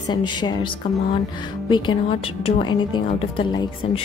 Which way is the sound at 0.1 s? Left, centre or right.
Centre.